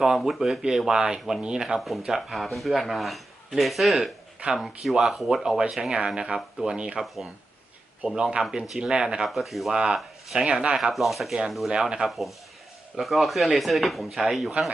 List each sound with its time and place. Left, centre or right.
0.3 s speech: centre
8.0 s speech: centre
9.3 s speech: centre
9.7 s speech: centre
10.8 s speech: centre
11.7 s speech: centre
13.0 s speech: centre